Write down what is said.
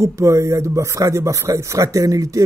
Groupe ya bafraternité.